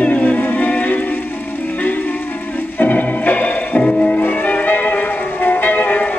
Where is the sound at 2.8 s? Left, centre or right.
Left.